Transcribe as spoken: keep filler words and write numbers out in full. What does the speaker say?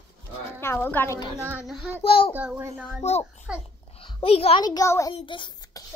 Now we gotta go. On hunt, Well, going on well, hunt. We gotta go in this.